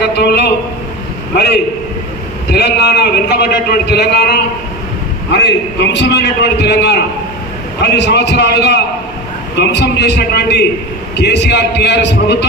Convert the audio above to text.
నాయకత్వంలో మరి తెలంగాణ వెనుకబడ్డటువంటి తెలంగాణ, మరి ధ్వంసమైనటువంటి తెలంగాణ, 10 సంవత్సరాలుగా ధ్వంసం చేసినటువంటి కేసీఆర్ టీఆర్ఎస్ ప్రభుత్వం.